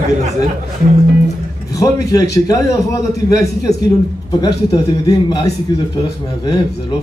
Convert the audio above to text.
הזה. בכל מקרה, כשהכרתי את הבחורה הזאת ב-ICQ, אז כאילו פגשתי אותה, אתם יודעים, ICQ זה פרח מהבהב, זה לא.